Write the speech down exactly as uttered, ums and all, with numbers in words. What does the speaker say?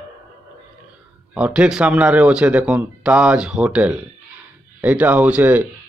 ଆଉ ଠିକ୍ ସାମ୍ନାରେ ଅଛେ ଦେଖୁନ୍ ତାଜ ହୋଟେଲ। ଏଇଟା ହଉଛେ।